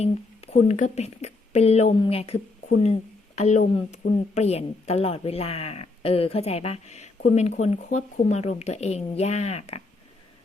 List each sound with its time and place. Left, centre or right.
0.0 s speech: left